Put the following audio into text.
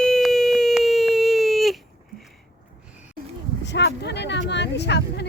সাবধানে নামা, সাবধানে।